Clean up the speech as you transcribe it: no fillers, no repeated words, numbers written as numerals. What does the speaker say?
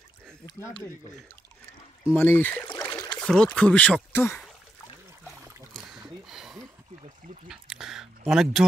মানে স্রোত খুবই শক্ত, অনেক জোর।